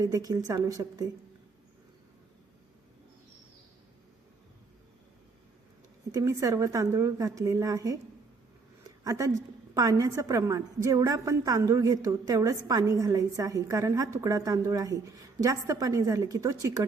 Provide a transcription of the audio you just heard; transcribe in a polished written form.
देखील चालू शकते. इथे मी सर्व तांदूळ घातलेला आहे. आता पाण्याचं प्रमाण, जेवढा आपण तांदूळ घेतो तेवढंच पाणी घालायचं आहे, कारण हा तुकडा तांदूळ आहे. जास्त पाणी झालं की तो चिकट.